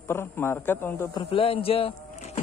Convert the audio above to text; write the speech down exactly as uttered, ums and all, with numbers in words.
Supermarket untuk berbelanja.